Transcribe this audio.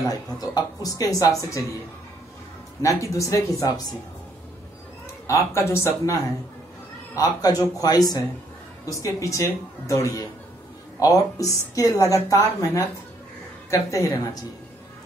Life है, तो आप उसके हिसाब से चलिए, ना कि दूसरे के हिसाब से। आपका जो सपना है, आपका जो ख्वाहिश है, उसके पीछे दौड़िए और उसके लगातार मेहनत करते ही रहना चाहिए।